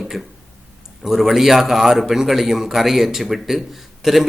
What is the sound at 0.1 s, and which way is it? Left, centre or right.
A man's voice, centre.